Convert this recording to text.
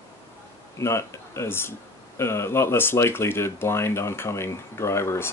Not as a lot less likely to blind oncoming drivers.